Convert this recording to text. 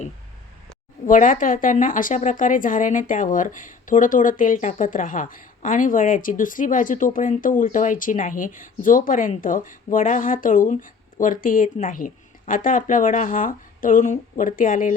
वडा तळताना अशा प्रकारे झाऱ्याने त्यावर थोडं थोडं तेल टाकत राहा आणि वड्याची दुसरी बाजू तोपर्यंत उलटवायची नाही जोपर्यंत वडा हा तळून वरती येत नाही. आता आपला वडा हा तळून वरती आलेला.